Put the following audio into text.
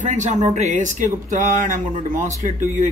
Friends, I'm Dr. A.S.K. Gupta and I'm going to demonstrate to you a